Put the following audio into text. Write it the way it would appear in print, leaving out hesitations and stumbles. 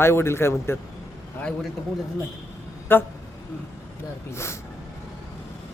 आई वडील काय म्हणतात? आई वडील तर बोलतच नाही. का? दारू पिल्या.